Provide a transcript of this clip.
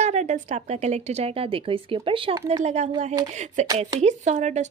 सारा डस्ट आपका कलेक्ट हो जाएगा। देखो इसके ऊपर शार्पनर लगा हुआ है, तो ऐसे ही सारा डस्ट।